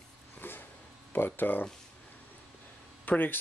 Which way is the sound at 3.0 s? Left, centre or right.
Left.